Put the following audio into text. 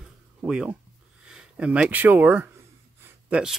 Wheel and make sure that